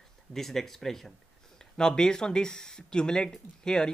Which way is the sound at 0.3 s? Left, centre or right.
Centre.